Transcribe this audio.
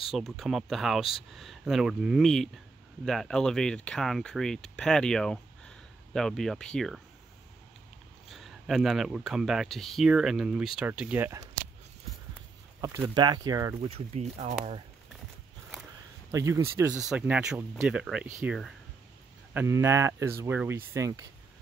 Slope would come up the house, and then it would meet that elevated concrete patio that would be up here. And then it would come back to here, and then we start to get up to the backyard, which would be our, like you can see there's this like natural divot right here. And that is where we think